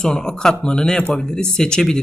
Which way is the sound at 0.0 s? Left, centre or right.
Centre.